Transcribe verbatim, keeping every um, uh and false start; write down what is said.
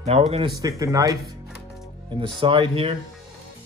Now we're gonna stick the knife in the side here.